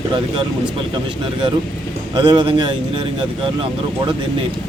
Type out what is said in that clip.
ఇక్కడ అధికారులు, municipal commissioner గారు, అదేవిధంగా ఇంజనీరింగ్ అధికారులు అందరూ కూడా దీన్ని